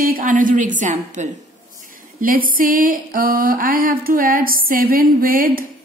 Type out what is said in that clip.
Take another example. Let's say I have to add 7 with